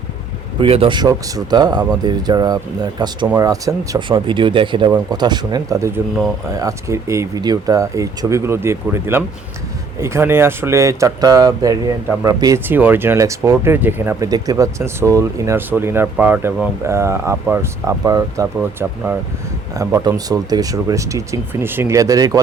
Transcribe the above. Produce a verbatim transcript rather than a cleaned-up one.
প্রিয় দর্শক শ্রোতা, আমাদের যারা কাস্টমার আছেন, সবসময় ভিডিও দেখেন এবং কথা শুনেন, তাদের জন্য আজকের এই ভিডিওটা এই ছবিগুলো দিয়ে করে দিলাম। এখানে আসলে চারটা ভ্যারিয়েন্ট আমরা পেয়েছি অরিজিনাল এক্সপোর্টের, যেখানে আপনি দেখতে পাচ্ছেন sole, inner sole, inner part এবং আপার আপার তারপর হচ্ছে আপনার বটম সোল থেকে শুরু করে স্টিচিং, ফিনিশিং, লেদারের।